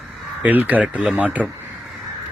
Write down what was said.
எழில் கேரக்டரில் மாற்றம்.